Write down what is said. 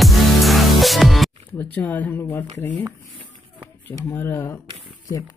तो बच्चों आज हम लोग बात करेंगे जो हमारा चैप्टर।